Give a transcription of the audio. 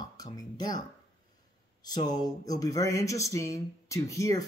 Coming down. So it'll be very interesting to hear.